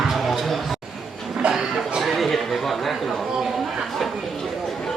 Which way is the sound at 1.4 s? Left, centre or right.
Right.